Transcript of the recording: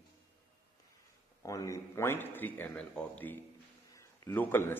Only 0.3 ml of the local.